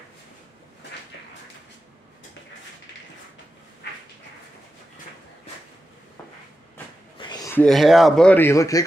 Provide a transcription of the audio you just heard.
Yeah, buddy. Look, take